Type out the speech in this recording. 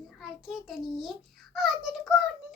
Hareket edeyim. Aa, unicorn.